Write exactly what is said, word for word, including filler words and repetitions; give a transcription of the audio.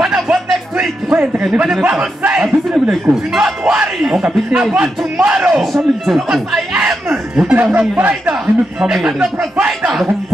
What about next week? Ku endleka yini But the Bible says, Bibele vula ku do not worry U nga vileli about tomorrow, swa mundzuku. because I am Hikuva the provider. mina ni muphameri. If I'm the provider, Loko.